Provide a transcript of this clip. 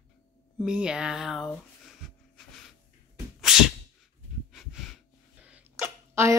Meow. I